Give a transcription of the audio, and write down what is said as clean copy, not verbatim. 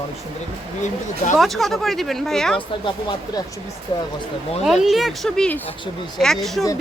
অনেক সুন্দর। গজ কত করে দিবেন ভাইয়া? গজ থাকবে আপু মাত্র 120 টাকা গজ থাকবে। অনলি 120। 120।